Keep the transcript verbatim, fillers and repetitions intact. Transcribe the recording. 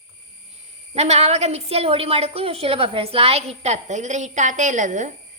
ನಮ್ಮ ಆವಾಗ ಮಿಕ್ಸಿಯಲ್ಲಿ ಹುಡಿ ಮಾಡೋಕ್ಕೂ ಸುಲಭ ಫ್ರೆಂಡ್ಸ್, ಲಾಯಕ್ ಹಿಟ್ಟಾತು, ಇಲ್ಲದ್ರೆ ಹಿಟ್ಟಾತೇ ಇಲ್ಲ ಅದು.